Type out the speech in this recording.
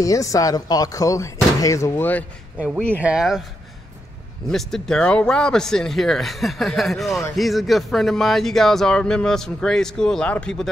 The inside of Allco in Hazelwood, and we have Mr. Daryl Robinson here. How y'all doing? He's a good friend of mine. You guys all remember us from grade school. A lot of people that